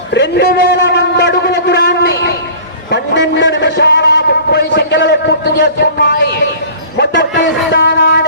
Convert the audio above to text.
2100 అడుగుల దూరాన్ని 12 నిమిషాల 30 సెకండ్లు పూర్తి చేస్తున్నాయి. మొదటి స్థానానికి.